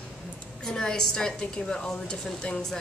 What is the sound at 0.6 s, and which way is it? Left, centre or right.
A woman's voice, centre.